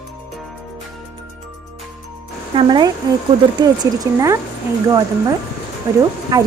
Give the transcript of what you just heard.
നമ്മൾ കുതിർത്തി വെച്ചിരിക്കുന്ന ഈ ഗോതമ്പ് ഒരു